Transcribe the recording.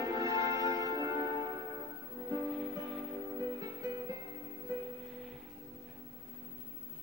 (no speech)